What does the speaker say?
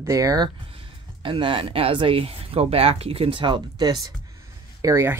There. And then as I go back, you can tell that this area